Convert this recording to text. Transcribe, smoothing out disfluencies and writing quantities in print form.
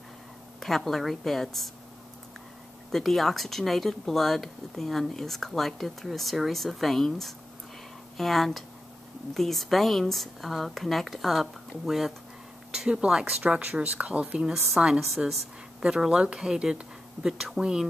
capillary beds. The deoxygenated blood then is collected through a series of veins, and these veins connect up with tube-like structures called venous sinuses that are located between